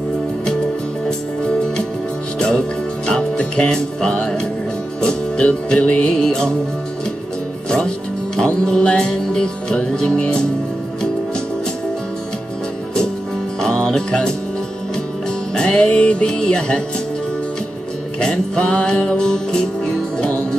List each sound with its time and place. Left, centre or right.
1.4 s music: centre
8.4 s music: centre
13.6 s music: centre
15.5 s music: centre
18.2 s music: centre